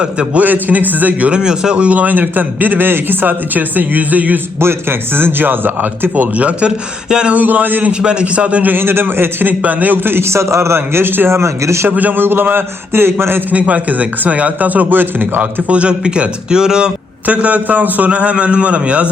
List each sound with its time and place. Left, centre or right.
0.0 s a man's voice: right
0.4 s a man's voice: right
1.3 s a man's voice: centre; by 4.4 s right
4.6 s a man's voice: right; by 7.3 s centre
7.3 s a man's voice: right
7.9 s a man's voice: centre
8.7 s a man's voice: right
10.2 s speech: right
11.9 s a man's voice: right
13.5 s a man's voice: right
15.4 s a man's voice: right
17.2 s a man's voice: right